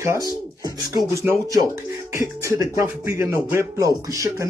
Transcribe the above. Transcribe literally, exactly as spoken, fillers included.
Cuz school was no joke. Kicked to the ground for being a weird bloke. And shook a